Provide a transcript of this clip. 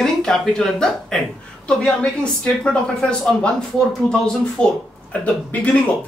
Capital at the end. So we are making statement of affairs on 1/4/2004 at the beginning of the